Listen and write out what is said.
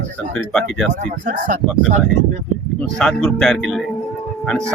संकरित बाकीचे असतील, बफेलो आहे, एकूण 7 ग्रुप तयार केलेले आहेत आणि.